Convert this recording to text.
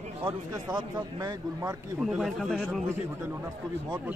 और उसके साथ साथ मैं गुलमार्ग की होटल एसोसिएशन को भी, होटल ओनर्स को भी बहुत बहुत।